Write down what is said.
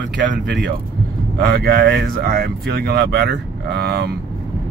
With Kevin video. Guys, I'm feeling a lot better.